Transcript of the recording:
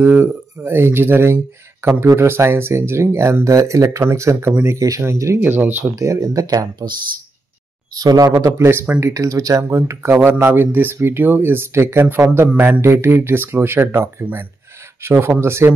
engineering, computer science engineering, and the electronics and communication engineering is also there in the campus. So a lot of the placement details which I am going to cover now in this video is taken from the mandatory disclosure document. So from the same